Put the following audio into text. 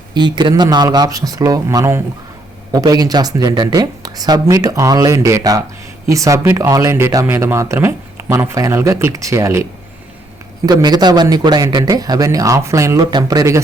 ఈ క్రింద 4 ఆప్షన్స్లో మనం ఉపయోగించాల్సింది ఏంటంటే submit online data. ఈ submit online data మీద మాత్రమే మనం ఫైనల్గా క్లిక్ చేయాలి. ఇంకా మిగతావన్నీ కూడా ఏంటంటే అవన్నీ ఆఫ్లైన్లో టెంపరీగా.